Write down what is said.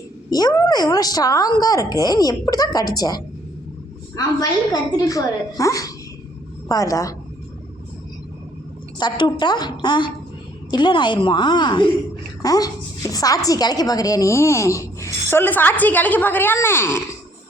எவ்வளோ எவ்வளோ ஸ்ட்ராங்காக இருக்குது, நீ எப்படி தான் கடிச்ச? அவன் பல்லு கத்திரிக்கோரு. ஆ பாருடா, தட்டு விட்டா ஆ இல்லைன்னு ஆயிருமா? ஆ இது சாட்சி கிளக்கி பார்க்குறியா நீ? சொல்லு, சாட்சி கிளக்கி பார்க்குறியான்னு.